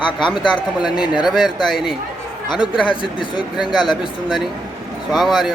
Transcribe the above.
ఆ కామితార్థములన్నీ నెరవేరుతాయని, అనుగ్రహ సిద్ధి శీఘ్రంగా లభిస్తుందని స్వామివారి.